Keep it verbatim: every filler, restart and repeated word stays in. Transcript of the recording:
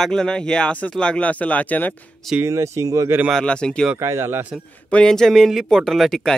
लागलं ना, हे असंच लागलं असेल अचानक, शेळीनं शिंग वगैरे मारला असेल किंवा काय झालं असेल, पण यांच्या मेनली पोटाला टिक्का.